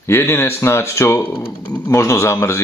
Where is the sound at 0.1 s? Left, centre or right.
Left.